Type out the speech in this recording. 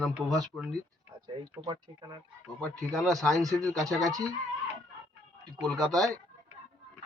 নাম প্রভাস পণ্ডিত। আচ্ছা, এই প্রপার ঠিকানা? প্রপার ঠিকানা সায়েন্স সিটির কাছাকাছি, কলকাতায়।